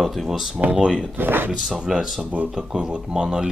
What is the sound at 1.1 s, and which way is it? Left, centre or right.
Speech, right.